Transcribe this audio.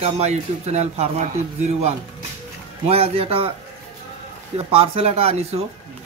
My YouTube channel Farmer Tip 01। মই আজি এটা কিবা পাৰ্চেল এটা আনিছোঁ।